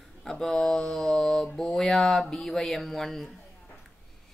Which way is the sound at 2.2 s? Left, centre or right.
Centre.